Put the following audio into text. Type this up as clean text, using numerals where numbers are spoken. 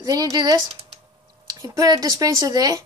Then you do this. You put a dispenser there.